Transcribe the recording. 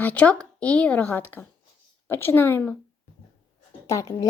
Гачок і рогатка. Починаємо. Так, для